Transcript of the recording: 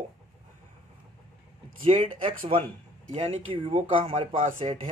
ZX1 यानी कि Vivo का हमारे पास सेट है।